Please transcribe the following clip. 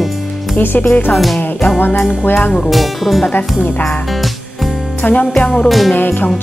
20일 전에 영원한 고향으로 부름받았습니다. 전염병으로 인해.